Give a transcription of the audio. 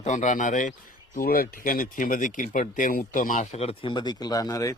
वातावरण राहणार आहे. तुरळक ठिकाणी थेंब देखील पडते आणि उत्तर महाराष्ट्राकडे थेंब देखील राहणार आहे.